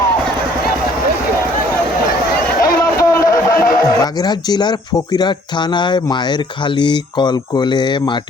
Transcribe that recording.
বাগেরহাট জেলার ফকিরহাট থানায় মায়েরখালী কলকলে মাটি।